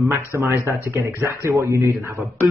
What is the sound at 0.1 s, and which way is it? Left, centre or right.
A man's voice, right.